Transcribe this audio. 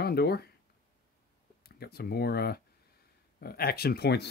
Condor. Got some more action points.